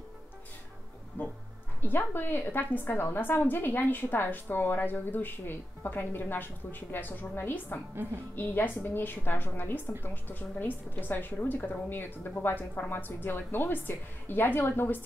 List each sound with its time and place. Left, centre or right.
1.8 s a woman's voice: left
7.9 s speech: right
8.4 s a woman's voice: left